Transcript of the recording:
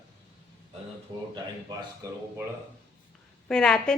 અને થોડો time pass કરવો પડે. પછી રાતે.